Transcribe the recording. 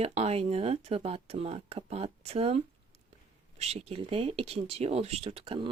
Aynı tığ battıma kapattım. Bu şekilde ikinciyi oluşturduk hanımlar.